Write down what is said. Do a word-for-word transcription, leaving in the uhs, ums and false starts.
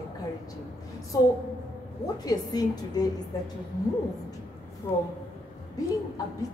Encouraging. So what we are seeing today is that we've moved from being a bit.